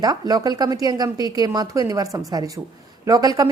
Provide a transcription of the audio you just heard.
Local committee അംഗം TK. മധു എന്നിവർ സംസാരിച്ചു. ലോക്കൽ.